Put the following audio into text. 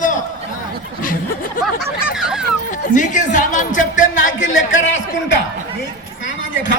నీకే సామాన్ చెప్తే నాకే లెక్క రాసుకుంటా. సామాన్.